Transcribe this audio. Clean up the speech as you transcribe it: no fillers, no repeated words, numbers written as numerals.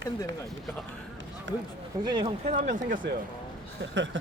팬 되는 거 아닙니까? 동준이 형 팬 한 명 생겼어요.